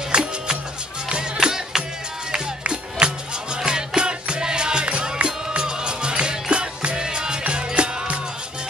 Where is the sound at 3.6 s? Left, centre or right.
Right.